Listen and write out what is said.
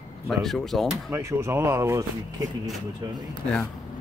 Make sure it's on. Make sure it's on, otherwise you're kicking into eternity. Yeah.